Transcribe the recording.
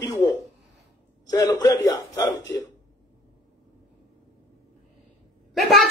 War. Sɛ ɛnokorɛ deɛ a, saa na metee no. Mepa.